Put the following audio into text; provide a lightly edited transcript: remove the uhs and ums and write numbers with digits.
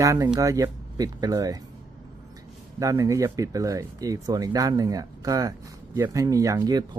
ด้านหนึ่งก็เย็บปิดไปเลย ด้านหนึ่งก็เย็บปิดไปเลย อีกส่วนอีกด้านหนึ่งอ่ะก็เย็บให้มียางยืดโผ